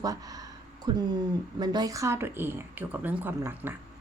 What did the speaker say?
ว่า คุณมันด้อยค่าตัวเองอะเกี่ยวกับเรื่องความรักนะ